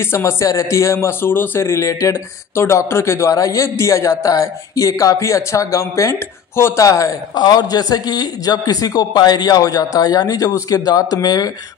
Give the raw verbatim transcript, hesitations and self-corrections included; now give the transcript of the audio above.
समस्या रहती है मसूड़ों से रिलेटेड, तो डॉक्टर के द्वारा ये दिया जाता है। ये काफ़ी अच्छा गम पेंट होता है। और जैसे कि जब किसी को पायरिया हो जाता है, यानी जब उसके दांत में।